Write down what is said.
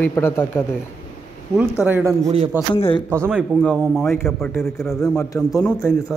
குறிப்பிடத்தக்கது. உள்தரையுடன் கூடிய பசுமை பூங்காவும் அமைக்கப்பட்டிருக்கிறது மற்றும் 95.